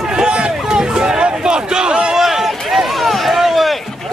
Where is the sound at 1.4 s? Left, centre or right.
Right.